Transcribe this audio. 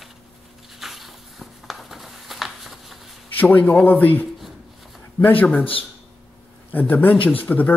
Showing all of the measurements and dimensions for the